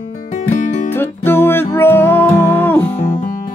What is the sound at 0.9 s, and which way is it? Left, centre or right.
Music, centre.